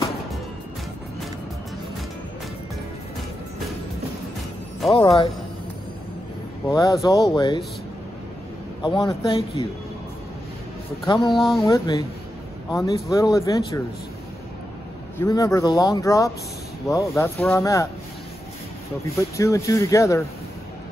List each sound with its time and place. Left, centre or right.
4.9 s speech: centre
6.7 s speech: centre
8.8 s speech: centre
11.3 s speech: centre
11.6 s speech: centre
15.1 s speech: centre
19.1 s speech: centre